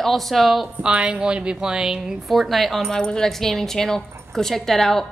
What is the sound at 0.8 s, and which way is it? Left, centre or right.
A woman's voice, centre.